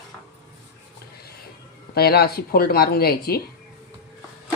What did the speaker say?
आता याला अशी फोल्ड मारून घ्यायची.